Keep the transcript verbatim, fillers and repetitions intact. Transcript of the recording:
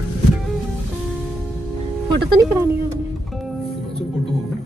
Photo तो नहीं करानी है आपने? फोटो।